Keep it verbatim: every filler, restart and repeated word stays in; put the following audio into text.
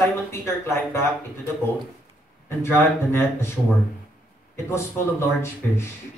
Simon Peter climbed back into the boat and dragged the net ashore. It was full of large fish.